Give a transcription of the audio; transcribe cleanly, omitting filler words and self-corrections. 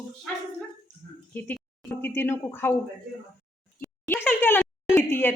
असंच ना. किती किती नको खाऊ. कशाला त्याला किती.